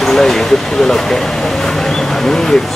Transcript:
ഉള്ള എതിർപ്പുകളൊക്കെ അംഗീകരിച്ചു.